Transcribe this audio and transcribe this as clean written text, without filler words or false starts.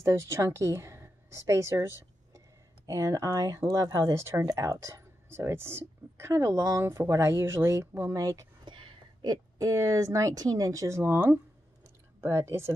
Those chunky spacers, and I love how this turned out. So it's kind of long for what I usually will make. It is 19 inches long, but it's a